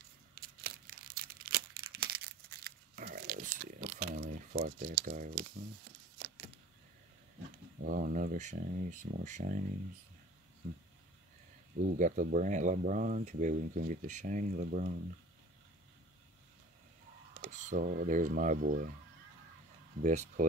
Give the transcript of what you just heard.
Alright, let's see. I finally fought that guy open. Oh, another shiny, some more shinies. Ooh, got the brand LeBron. Too bad we couldn't get the shiny LeBron. So there's my boy. Best player.